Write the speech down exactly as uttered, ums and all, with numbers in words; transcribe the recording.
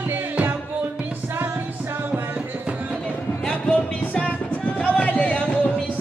Yabomi ṣá ṣáwálé. Yabomi ṣá ṣáwálé yabomi.